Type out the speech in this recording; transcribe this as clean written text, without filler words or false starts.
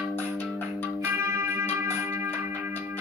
(no speech)